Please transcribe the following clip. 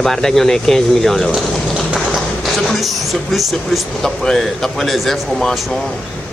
Xibaar dañoo ne 15 millions la woon. C'est plus, c'est plus, c'est plus d'après les informations.